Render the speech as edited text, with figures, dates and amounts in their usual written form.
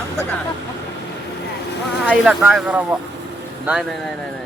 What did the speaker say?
आईला काय करावं? नाही नाही नाही नाही नाही.